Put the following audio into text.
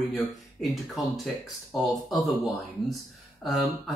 into context of other wines. I